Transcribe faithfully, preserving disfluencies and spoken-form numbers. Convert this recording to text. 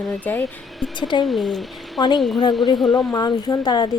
যায়, ইচ্ছেটাই মেইন। অনেক ঘোরাঘুরি হলো, মা ভীষণ তাড়া।